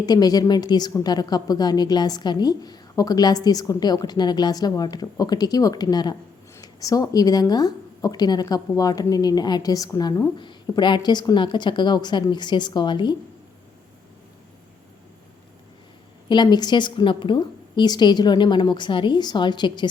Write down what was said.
అయితే మెజర్మెంట్ తీసుకుంటారో కప్పు కానీ గ్లాస్ కానీ, ఒక గ్లాస్ తీసుకుంటే 1.5 గ్లాసుల వాటర్, 1కి 1.5. సో ఈ విధంగా 1.5 కప్పు వాటర్ని నేను యాడ్ చేసుకున్నాను. ఇప్పుడు యాడ్ చేసుకున్నాక చక్కగా ఒకసారి మిక్స్ చేసుకోవాలి. ఇలా మిక్స్ చేసుకున్నప్పుడు ఈ స్టేజ్లోనే మనం ఒకసారి సాల్ట్ చెక్